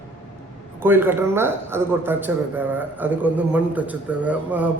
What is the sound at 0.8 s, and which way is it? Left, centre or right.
A man's voice, centre.